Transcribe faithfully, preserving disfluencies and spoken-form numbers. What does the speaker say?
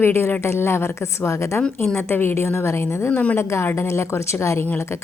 വീഡിയോയിലോട്ട് എല്ലാവർക്കും സ്വാഗതം. ഇന്നത്തെ വീഡിയോ എന്ന് പറയുന്നത് നമ്മുടെ ഗാർഡനിലെ കുറച്ച് കാര്യങ്ങളൊക്കെ.